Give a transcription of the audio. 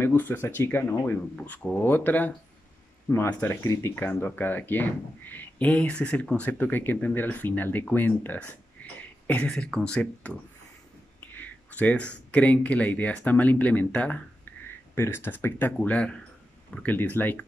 Me gustó esa chica, no, busco otra. No va a estar criticando a cada quien. Ese es el concepto que hay que entender al final de cuentas. Ese es el concepto. Ustedes creen que la idea está mal implementada, pero está espectacular, porque el dislike